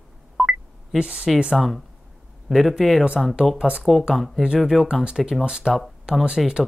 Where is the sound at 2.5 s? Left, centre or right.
Centre.